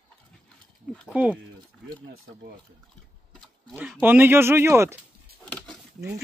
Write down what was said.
Куб. Бедная собака. Он ее жует.